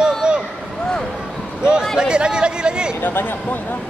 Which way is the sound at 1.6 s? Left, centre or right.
Centre.